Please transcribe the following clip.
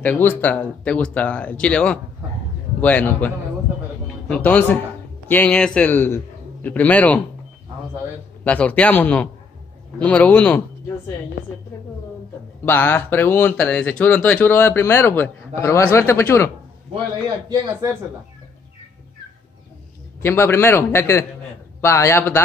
¿Te gusta el chile vos? Bueno, pues. Entonces, ¿quién es el primero? Vamos a ver. La sorteamos, ¿no? Número 1. Yo sé, pregúntame. Va, pregúntale, dice Churo. Entonces Churo va de primero, pues. A probar suerte, pues, Churo. Voy a elegir a quién hacérsela. ¿Quién va primero? Ya que... Va, ya, pues.